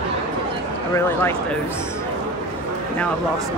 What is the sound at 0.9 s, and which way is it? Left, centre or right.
Speech, centre.